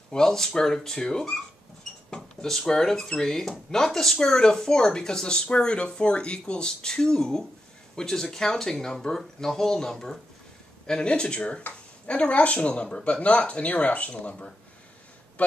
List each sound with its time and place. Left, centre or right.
0.1 s speech: centre
2.4 s speech: centre; by 14.3 s left